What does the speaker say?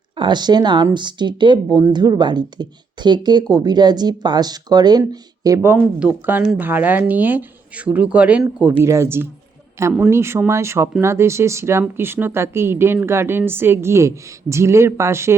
আসেন আর্ম স্ট্রিটে বন্ধুর বাড়িতে থেকে কবিরাজি পাশ করেন এবং দোকান ভাড়া নিয়ে শুরু করেন কবিরাজি। এমনই সময় স্বপ্নাদেশে শ্রীরামকৃষ্ণ তাকে ইডেন গার্ডেন্সে গিয়ে ঝিলের পাশে।